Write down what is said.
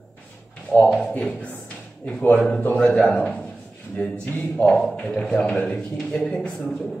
Of x equal to, তোমরা জানো যে জি অফ, এটাকে আমরা লিখি এফ এক্স রূপে।